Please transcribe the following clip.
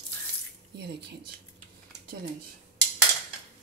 ये देखें जी, चलें जी।